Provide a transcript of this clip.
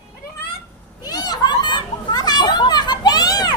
พี่ขอถ่ายรูปหน่อยครับพี่